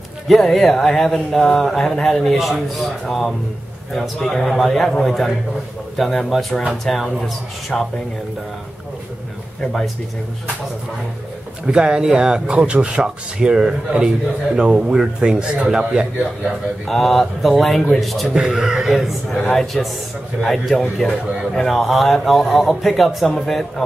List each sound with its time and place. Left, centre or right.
0.3 s speech: centre
9.6 s speech: centre
11.6 s speech: centre
16.8 s speech: centre
18.3 s speech: centre